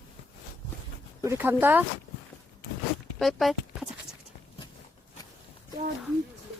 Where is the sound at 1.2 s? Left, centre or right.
Centre.